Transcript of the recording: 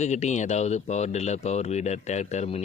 உங்ககிட்டயும் ஏதாவது power tiller, power weeder, tractor, mini.